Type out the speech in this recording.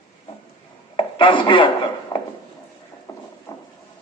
Tasfia Akter.